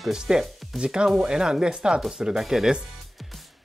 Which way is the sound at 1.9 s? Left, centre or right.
Centre.